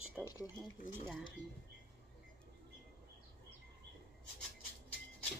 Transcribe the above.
Tsis tau dua.